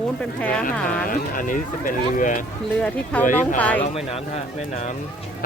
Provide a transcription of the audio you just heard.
นู้นเป็นแพอาหาร อันนี้จะเป็นเรือ เรือที่เขา เรือที่ ล่องไป พาล่องแม่น้ำท่าแม่น้ำ